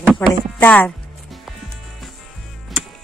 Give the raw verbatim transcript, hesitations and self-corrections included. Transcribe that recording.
Reconectar.